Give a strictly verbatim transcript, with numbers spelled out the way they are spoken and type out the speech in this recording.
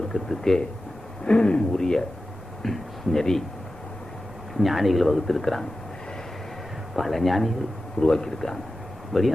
வர்க்கத்துக்கே உரிய நெறி ஞானிகள் வகுத்திருக்கிறாங்க. பல ஞானிகள் உருவாக்கியிருக்காங்க.